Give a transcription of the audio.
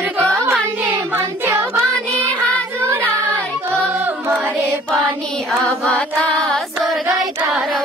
भन्ने मन थियो भने हजुरको मरे पनि अब त स्वर्गै तर।